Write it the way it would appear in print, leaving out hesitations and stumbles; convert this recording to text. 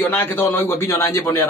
Onake tondũ no igua nginya ona nyĩmbo nĩ.